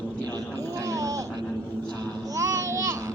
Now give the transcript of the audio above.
ที่เราตั้งใจมากตัญญูบูชาและบูชา